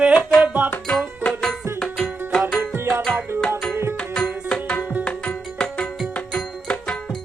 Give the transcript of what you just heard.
বাধ্য করেছি, তারে কি আর আগলা রেখেছি।